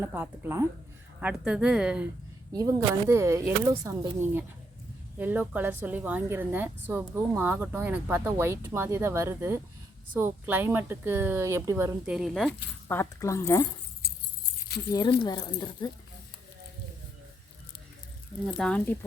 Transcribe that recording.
பார்த்துக்கலாம். அடுத்தது இவங்க வந்து எல்லோ சம்பங்கிங்க. எல்லோ கலர் சொல்லி வாங்கியிருந்தேன். ஸோ ப்ளூம் ஆகட்டும். எனக்கு பார்த்தா ஒயிட் மாதிரி தான் வருது. ஸோ கிளைமேட்டுக்கு எப்படி வரும்னு தெரியல, பார்த்துக்கலாங்க. எறும்பு வேறு வந்துடுது. இருங்க தாண்டி.